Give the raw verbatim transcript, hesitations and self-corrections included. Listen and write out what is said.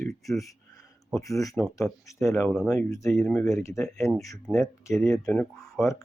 üç yüz otuz üç nokta altmış T L olana yüzde yirmi vergide en düşük net geriye dönük fark.